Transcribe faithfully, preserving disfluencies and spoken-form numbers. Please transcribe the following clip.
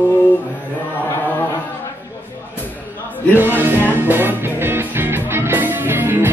At all. Look and forget.